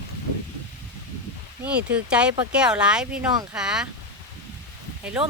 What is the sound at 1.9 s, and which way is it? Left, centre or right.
Speech, centre.